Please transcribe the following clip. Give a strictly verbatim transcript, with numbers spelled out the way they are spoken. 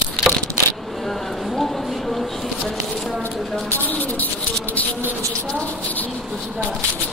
Могут ли получить квалификацию компании, в которой уставной капитал есть государственный?